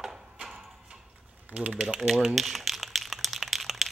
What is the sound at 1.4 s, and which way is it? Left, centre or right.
Speech, right.